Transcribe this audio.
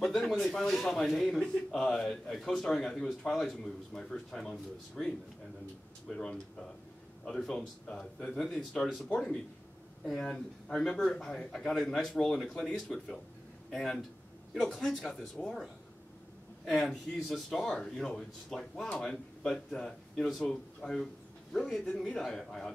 But then when they finally saw my name, co-starring, I think it was Twilight Zone movie, was my first time on the screen, and then later on other films, then they started supporting me. And I remember I got a nice role in a Clint Eastwood film. And, you know, Clint's got this aura. And he's a star, you know, it's like, wow. But you know, so I really didn't meet I.